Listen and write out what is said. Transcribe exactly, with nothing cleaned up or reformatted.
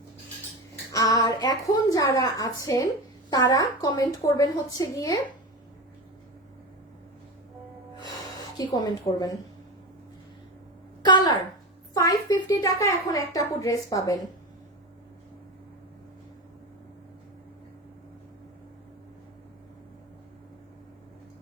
আর এখন যারা আছেন তারা কমেন্ট করবেন হচ্ছে গিয়ে, কি কমেন্ট করবেন? Colour. Five fifty টাকা এখন একটা আপু ড্রেস পাবেন।